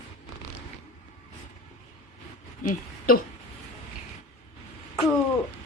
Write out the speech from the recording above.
응, 또. 그.